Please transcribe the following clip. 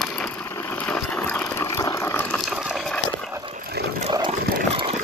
(no speech)